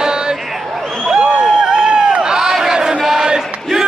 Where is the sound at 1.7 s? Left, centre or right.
Right.